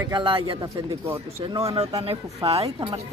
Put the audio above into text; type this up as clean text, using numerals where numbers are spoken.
Καλά για το αφεντικό τους, ενώ όταν έχουν φάει θα μας.